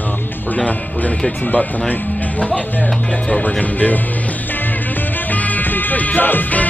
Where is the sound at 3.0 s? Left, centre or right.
Left.